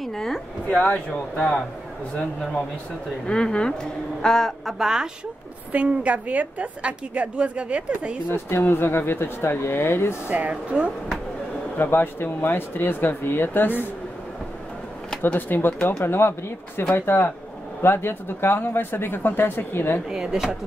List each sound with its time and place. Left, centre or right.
0.0 s a sound: centre
0.8 s speech: left
3.3 s speech: centre
4.7 s speech: centre
5.7 s a woman's voice: right
8.3 s speech: left
10.2 s a woman's voice: right
11.7 s speech: left
15.3 s speech: left
20.1 s speech: centre